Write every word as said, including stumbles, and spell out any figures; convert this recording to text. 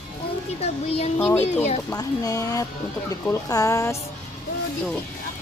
Oh, kita beli yang ini ya. Oh, itu Untuk magnet, untuk di kulkas. Oh, di Tuh.